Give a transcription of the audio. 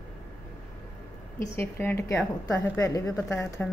इसे फ्रेंड क्या होता है पहले भी बताया था।